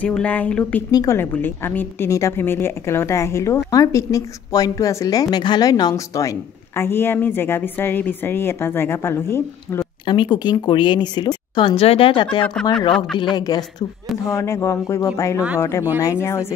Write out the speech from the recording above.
আজি ওলাই আহিলোঁ পিকনিকলৈ বুলি। আমি তিনিটা ফেমিলি একেলগতে আহিলোঁ। আমাৰ পিকনিক পইণ্টটো আছিলে মেঘালয় নংষ্টইন। আহিয়ে আমি জেগা বিচাৰি বিচাৰি এটা জেগা পালোহি। আমি কুকিং কৰিয়ে নিছিলোঁ। সঞ্জয় দাই তাতে অকণমান ৰস দিলে, গেছটো ধৰণে গৰম কৰিব পাৰিলোঁ, ঘৰতে বনাই নিয়া হৈছিল।